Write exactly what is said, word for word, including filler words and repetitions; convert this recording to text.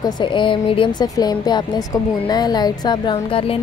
Medium से flame पे आपने इसको भूनना है, लाइट सा ब्राउन कर लेना।